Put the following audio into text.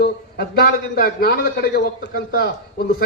ಅಜ್ಞಾನದಿಂದ ಜ್ಞಾನದ ಕಡೆಗೆ ಹೋಗ್ತಕ್ಕಂಥ ಒಂದು.